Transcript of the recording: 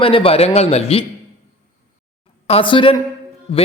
വരങ്ങൾ നൽകി. അസുരൻ.